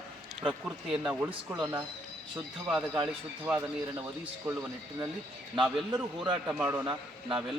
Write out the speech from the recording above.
ಪ್ರಕೃತಿಯನ್ನು ಉಳಿಸ್ಕೊಳ್ಳೋಣ. ಶುದ್ಧವಾದ ಗಾಳಿ, ಶುದ್ಧವಾದ ನೀರನ್ನು ಒದಗಿಸಿಕೊಳ್ಳುವ ನಿಟ್ಟಿನಲ್ಲಿ ನಾವೆಲ್ಲರೂ ಹೋರಾಟ ಮಾಡೋಣ. ನಾವೆಲ್ಲ.